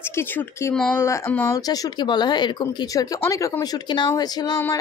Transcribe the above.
কি শুটকি, মলচা শুটকি বলা হয়, এরকম কিছু আর কি। অনেক রকমের শুটকি নেওয়া হয়েছিল আমার।